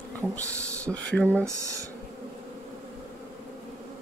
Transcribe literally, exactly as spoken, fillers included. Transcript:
Cum să filmez.